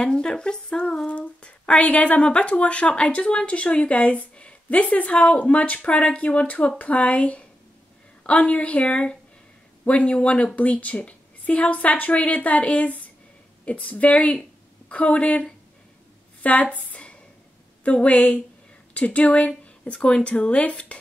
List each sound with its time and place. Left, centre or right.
0.0 s speech: centre
1.0 s a woman's voice: left
10.5 s a woman's voice: left
16.7 s a sound: left
17.8 s a woman's voice: left